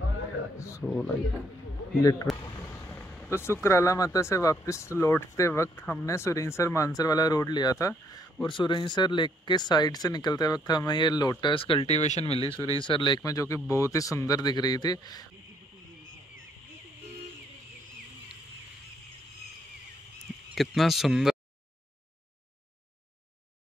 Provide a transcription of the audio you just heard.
So like literal. तो सुकराला माता से वापस लौटते वक्त हमने सुरिनसर मानसर वाला रोड लिया था और सुरिनसर लेक के साइड से निकलते वक्त हमें ये लोटस कल्टीवेशन मिली सुरिनसर लेक में, जो कि बहुत ही सुंदर दिख रही थी। कितना सुंदर।